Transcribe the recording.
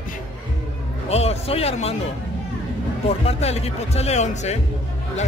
Oh, soy Armando. Por parte del equipo Tele 11, le